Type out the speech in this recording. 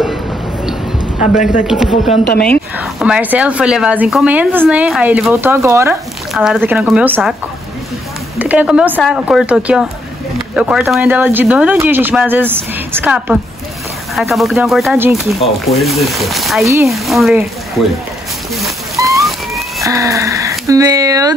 A Branca tá aqui fofocando também. O Marcelo foi levar as encomendas, né? Aí ele voltou agora. A Lara tá querendo comer o saco. Tá querendo comer o saco. Cortou aqui, ó. Eu corto a unha dela de dois em dois dias, gente, mas às vezes escapa. Aí acabou que deu uma cortadinha aqui. Ó, o coelho deixou. Aí, vamos ver. Coelho. Meu